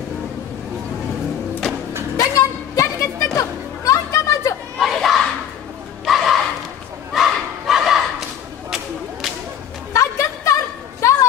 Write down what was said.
Dengan dedikasi teguh, melangkah maju. Tak gentar dalam.